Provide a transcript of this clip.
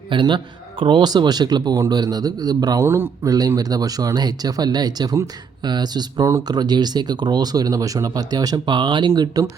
വരുന്ന ക്രോസ് പശുക്കളിപ്പോൾ കൊണ്ടുവരുന്നത്. ഇത് ബ്രൗണും വെള്ളയും വരുന്ന പശുവാണ്. HF അല്ല, HFും സ്വിസ് ബ്രൗൺ ജേഴ്സിയൊക്കെ ക്രോസ് വരുന്ന പശുവാണ്. അപ്പോൾ അത്യാവശ്യം പാലും കിട്ടും.